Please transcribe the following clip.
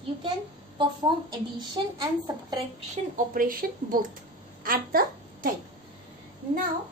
You can perform addition and subtraction operation both at the time. Now